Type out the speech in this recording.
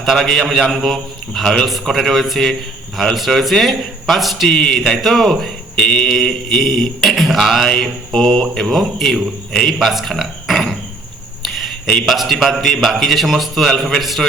তার আগেই আমি জানবো ভাওয়েলস কটা রয়েছে। ভাওয়েলস রয়েছে পাঁচটি, তাই তো? এ, ই, I, O এবং ইউ, এই পাঁচখানা। এই পাঁচটি বাদ দিয়ে বাকি যে সমস্ত অ্যালফাবেটস।